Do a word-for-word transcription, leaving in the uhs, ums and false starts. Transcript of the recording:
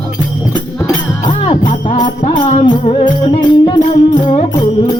ఆ సతతము నిన్ను నమ్ముకున్నా.